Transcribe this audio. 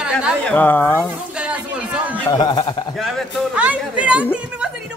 Ah. Nunca deja su bolsón. Ya ves todo lo que Ay, espérate, me va a salir un